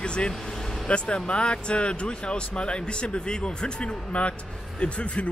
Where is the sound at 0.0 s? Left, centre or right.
Left.